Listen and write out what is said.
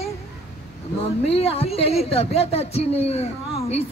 Mummy, आज तेरी तबीयत अच्छी नहीं है। हाँ।